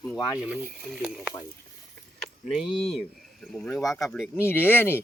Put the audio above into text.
เมื่อวานเนี่ยมันดึงออกไป นี่ ผมเลยวางกับเหล็กนี่เด้นี่